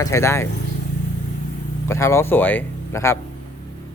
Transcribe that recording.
ใช้ได้ กระทะล้อสวยนะครับ